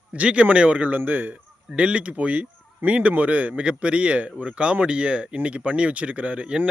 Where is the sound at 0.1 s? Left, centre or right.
Right.